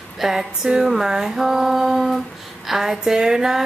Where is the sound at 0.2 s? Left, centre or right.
Centre.